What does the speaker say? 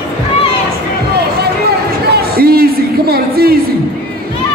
Easy, come on, it's easy.